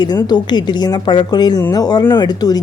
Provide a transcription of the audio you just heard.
ഇരുന്ന് തൂക്കിയിട്ടിരിക്കുന്ന പഴക്കുലയിൽ നിന്ന് ഒരെണ്ണം എടുത്ത്.